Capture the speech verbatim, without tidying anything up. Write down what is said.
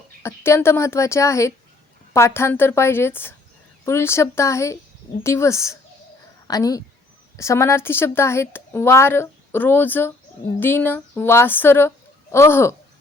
अत्यंत महत्त्वाचे आहेत, पाठांतर पाहिजेच. पुढील शब्द आहे दिवस आणि समानार्थी शब्द आहेत वार, रोज, दिन, वासर, अह.